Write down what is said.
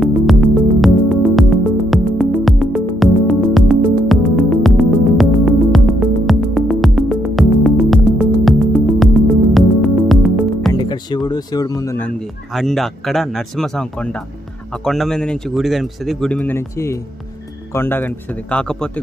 And ఇక్కడ శివుడు, శివుడు ముందు నంది, అండ్ అక్కడ నరసింహస్వామి కొండ. ఆ కొండ మీద నుంచి గుడి కనిపిస్తుంది, గుడి మీద నుంచి కొండ కనిపిస్తుంది. కాకపోతే